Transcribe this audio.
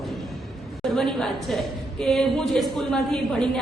ગર્વની વાત છે કે હું જે સ્કૂલમાંથી ભણીને.